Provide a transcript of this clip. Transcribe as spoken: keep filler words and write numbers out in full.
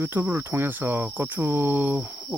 유튜브를 통해서 고추.